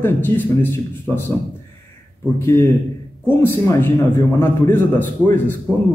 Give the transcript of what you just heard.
Importantíssima nesse tipo de situação, porque como se imagina ver uma natureza das coisas quando